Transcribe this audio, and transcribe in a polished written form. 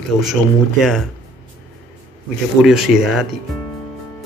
Causó mucha, mucha curiosidad.